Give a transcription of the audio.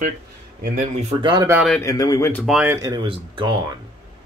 And then we forgot about it, and then we went to buy it, and it was gone.